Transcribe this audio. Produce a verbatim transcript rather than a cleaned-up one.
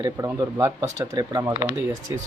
திரைப்படம் வந்து ஒரு பிளாக் பஸ்டர் திரைப்படமாக வந்து எஸ். ஜே.